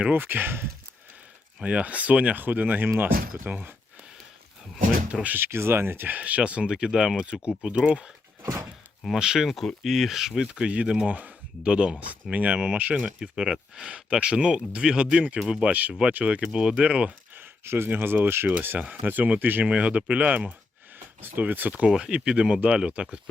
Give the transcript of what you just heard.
Тренування. Моя Соня ходить на гімнастику, тому ми трошечки зайняті. Зараз докидаємо цю купу дров в машинку і швидко їдемо додому. Міняємо машину і вперед. Так що, ну, 2 годинки ви бачили, яке було дерево, що з нього залишилося. На цьому тижні ми його допиляємо 100% і підемо далі. Отак от.